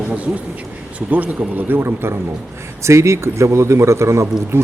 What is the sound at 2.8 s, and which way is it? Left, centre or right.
A man's voice, right.